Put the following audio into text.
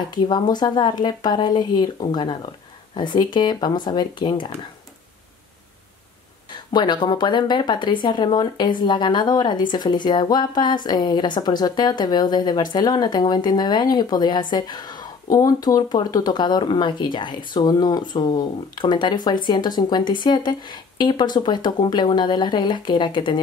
Aquí vamos a darle para elegir un ganador. Así que vamos a ver quién gana. Bueno, como pueden ver, Patricia Remón es la ganadora. Dice: felicidades guapas, gracias por el sorteo, te veo desde Barcelona, tengo 29 años y podrías hacer un tour por tu tocador maquillaje. Su comentario fue el 157 y por supuesto cumple una de las reglas, que era que tenía